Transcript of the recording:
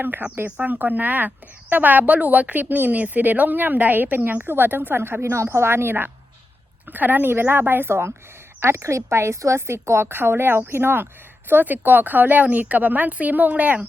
นคลับได้ฟังก่อนนะ แต่ว่าบ่รู้ว่าคลิปนี้นี่สิได้ลงยามใด เป็นหยังคือว่าจั่งซั้นค่ะพี่น้อง เพราะว่านี่ล่ะ ขณะนี้เวลาบ่าย 2 อัดคลิปไป ซั่วสิกรอกข้าวแล้วพี่น้อง ซั่วสิกรอกข้าวแล้วนี่ก็ประมาณ 4 โมงแลง